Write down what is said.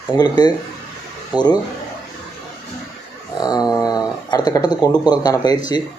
உங்களுக்கு ஒரு அடுத்த கட்டத்துக்கு கொண்டு போகிறதுக்கான பயிற்சி.